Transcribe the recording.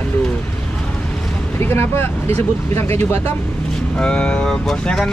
Bandung. Jadi kenapa disebut pisang keju Batam? Bosnya kan.